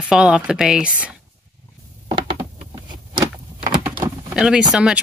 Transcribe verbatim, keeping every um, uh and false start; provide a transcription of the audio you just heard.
Fall off the base. It'll be so much